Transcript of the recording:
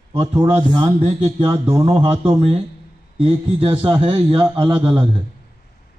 और थोड़ा ध्यान दें कि क्या दोनों हाथों में एक ही जैसा है या अलग अलग है।